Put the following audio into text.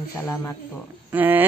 Salamat po.